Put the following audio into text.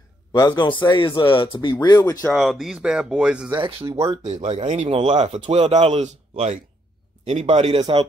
What I was gonna say is, to be real with y'all, these bad boys is actually worth it. Like, I ain't even gonna lie, for $12, like, anybody that's out